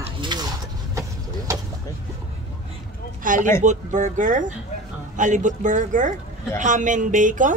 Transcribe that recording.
So yun, laki. Halibut burger. Halibut burger. Yeah. Ham and bacon.